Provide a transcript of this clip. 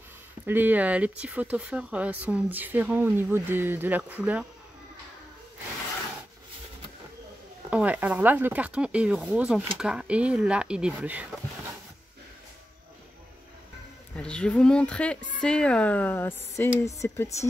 Les petits photophores sont différents au niveau de la couleur. Ouais, alors là, le carton est rose en tout cas. Et là, il est bleu. Allez, je vais vous montrer ces petits.